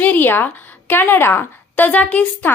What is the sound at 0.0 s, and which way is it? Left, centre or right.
A woman's voice, left.